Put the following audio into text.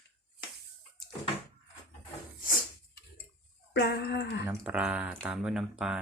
ปลา น้ำปลาตามด้วยน้ำปลา